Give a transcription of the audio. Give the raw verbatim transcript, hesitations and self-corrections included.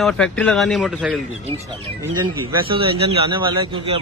और फैक्ट्री लगानी है मोटरसाइकिल की, इंशाल्लाह। इंजन की। वैसे तो इंजन जाने वाला है क्योंकि।